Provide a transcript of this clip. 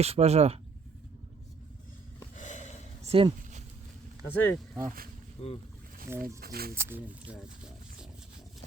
পাশা scene. আছে। হ্যাঁ। 1 2 3 4 5 6।